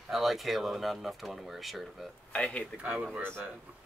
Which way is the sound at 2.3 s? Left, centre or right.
Centre.